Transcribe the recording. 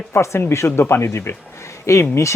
100% বিশুদ্ধ পানি দিবে। এই মেশিন।